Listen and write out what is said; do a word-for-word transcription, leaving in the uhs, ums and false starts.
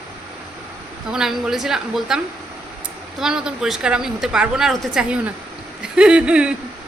তখন আমি বলেছিলাম, বলতাম তোমার মতন পরিষ্কার আমি হতে পারবো না আর হতে চাইও না।